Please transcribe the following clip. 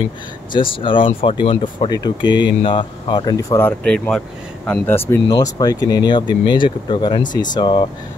Just around 41 to 42K in 24-hour trade mark, and there's been no spike in any of the major cryptocurrencies.